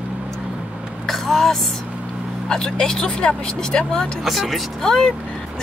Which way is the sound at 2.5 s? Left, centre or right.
Centre.